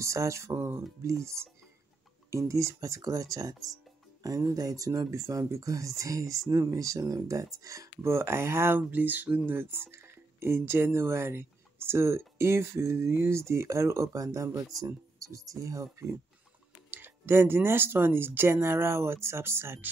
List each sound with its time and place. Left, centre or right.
0.0 s speech: right
16.9 s speech: right